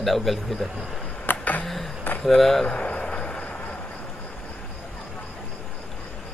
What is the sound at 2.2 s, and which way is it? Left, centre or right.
Speech, centre.